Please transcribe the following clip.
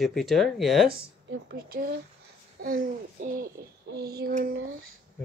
Jupiter, yes. Jupiter and Uranus.